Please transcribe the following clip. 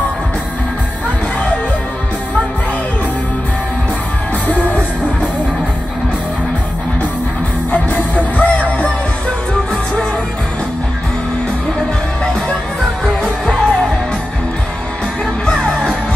My name, whispering. And if the real thing to the tree, you're gonna make up something bad. Gonna burn.